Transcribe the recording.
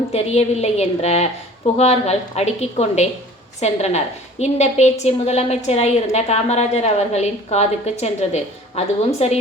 தெரியவில்லை என்ற புகார்கள் அடுக்கிக் கொண்டே சென்றனர். இந்த பேச்சு முதலமைச்சராய் இருந்த காமராஜர் அவர்களின் காதுக்கு சென்றது. அதுவும் சரி.